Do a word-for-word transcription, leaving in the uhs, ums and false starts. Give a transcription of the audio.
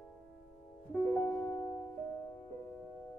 (no speech)